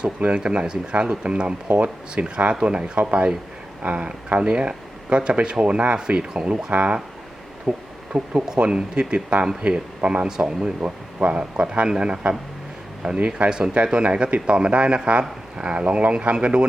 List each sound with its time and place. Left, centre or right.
0.3 s speech: right
3.8 s speech: right
4.4 s speech: right
6.7 s speech: right
7.7 s speech: right
10.8 s speech: right